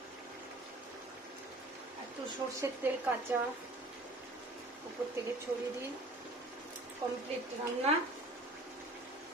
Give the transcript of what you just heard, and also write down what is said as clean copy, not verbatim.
একটু সর্ষের তেল কাঁচা উপর থেকে ছড়িয়ে দিই। কমপ্লিট রান্না।